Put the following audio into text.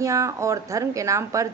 और धर्म के नाम पर।